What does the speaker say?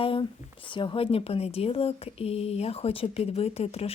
Сьогодні понеділок, і я хочу підбити трошки.